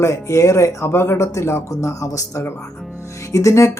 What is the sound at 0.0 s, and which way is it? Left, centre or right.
Speech, left.